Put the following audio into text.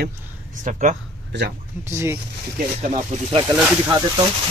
Stuff का पजामा जी, ठीक है। इसका मैं आपको दूसरा कलर भी दिखा देता हूँ।